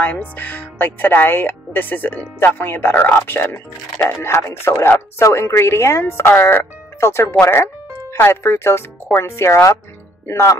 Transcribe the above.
Like today, this is definitely a better option than having soda. So ingredients are filtered water, high fructose corn syrup, not